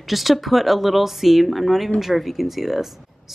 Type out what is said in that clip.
Just to put a little seam. I'm not even sure if you can see this.